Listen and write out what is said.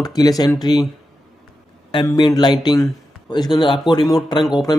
Keyless entry, ambient lighting, और इसके अंदर आपको remote trunk opener.